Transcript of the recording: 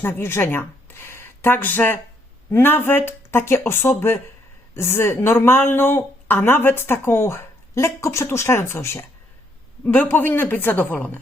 Nawilżenia. Także nawet takie osoby z normalną, a nawet taką lekko przetłuszczającą się, powinny być zadowolone.